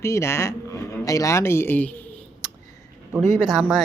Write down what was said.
พี่นะ ไอ้ร้านไอ้ตรงนี้พี่ไปทำมา